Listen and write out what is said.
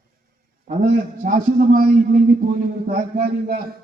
അത് ശാശ്വതമായി ഇല്ലെങ്കിൽ പോലും ഒരു താൽക്കാലിക.